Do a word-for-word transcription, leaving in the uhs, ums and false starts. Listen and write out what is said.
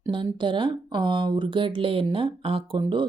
ನಂತರ ಹುರ್ಗಡ್ಲೆಯನ್ನು ಹಾಕ್ಕೊಂಡು.